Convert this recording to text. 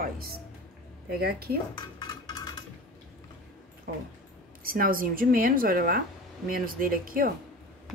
Pegar aqui, ó. Sinalzinho de menos, olha lá, menos dele aqui, ó.